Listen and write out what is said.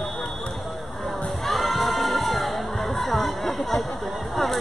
Really, I love you, sir, and no genre. Like, cover.